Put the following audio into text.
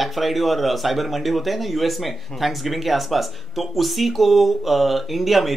Friday और cyber Monday होते हैं ना यूएस में thanks giving के आसपास, तो उसी को इंडिया में।